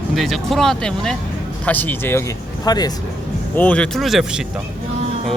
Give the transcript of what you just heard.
근데 이제 코로나 때문에 다시 이제 여기 파리에서. 오, 저기 툴루즈 FC 있다.